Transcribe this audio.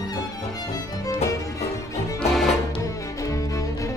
(no speech)